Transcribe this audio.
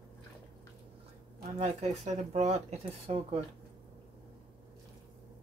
And like I said, the broth, it is so good.